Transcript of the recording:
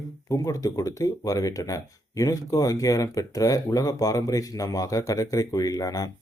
பூங்கொடுத்து கொடுத்து வரவேற்றனர். யுனெஸ்கோ அங்கீகாரம் பெற்ற உலக பாரம்பரிய சின்னமாக கடற்கரை கோயிலான.